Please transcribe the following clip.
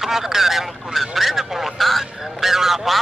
Nos quedaremos con el premio como tal, pero la